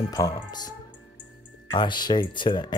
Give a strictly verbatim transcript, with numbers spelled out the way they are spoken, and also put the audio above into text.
Palms. Ashe to the.